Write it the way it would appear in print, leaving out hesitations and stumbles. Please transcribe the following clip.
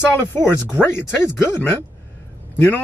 Solid 4. It's great. It tastes good, man. You know